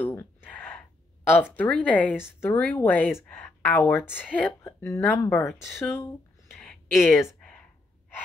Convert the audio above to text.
Of 3 days, 3 ways. Our tip number 2 is